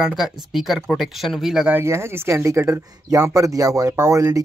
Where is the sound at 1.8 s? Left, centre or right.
Right.